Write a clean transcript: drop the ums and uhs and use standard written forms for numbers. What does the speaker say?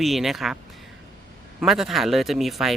นะครับ มาตรฐานเลยจะมีไฟ